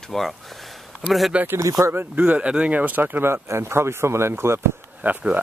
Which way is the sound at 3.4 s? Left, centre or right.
Right.